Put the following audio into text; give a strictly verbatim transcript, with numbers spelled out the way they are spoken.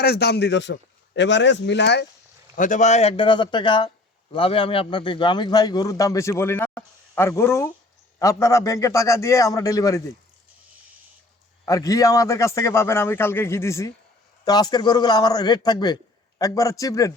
Average দাম দিই দর্শক, এভারেজ মিলায় হয়তো ভাই এক দেড় হাজার টাকা লাভে আমি আপনাকে, আমি ভাই গরুর দাম বেশি বলি না। আর গরু আপনারা ব্যাংকে টাকা দিয়ে আমরা ডেলিভারি দিই। আর ঘি আমাদের কাছ থেকে পাবেন, আমি কালকে ঘি দিছি। তো আজকের গরুগুলো আমার রেট থাকবে একবারে চিপ রেট।